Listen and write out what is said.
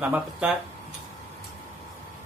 Tambah pete.